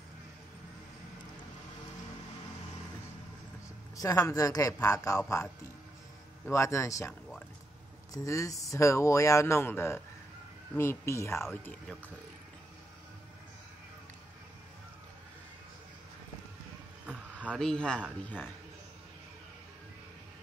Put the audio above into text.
所以他们真的可以爬高爬低，如果他真的想玩，只是蛇窝要弄得密闭好一点就可以了。好厉害，好厉害！